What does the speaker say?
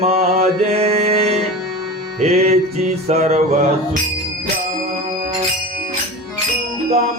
माझे हेची सर्व सुख. तुका.